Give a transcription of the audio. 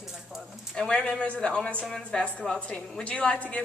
And we're members of the Ole Miss women's basketball team. Would you like to give